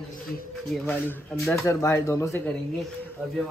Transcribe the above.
ये वाली अंदर से और बाहर दोनों से करेंगे। और।